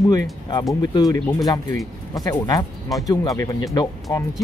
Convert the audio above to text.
44 đến 45 thì nó sẽ ổn áp. Nói chung là về phần nhiệt độ, con chip.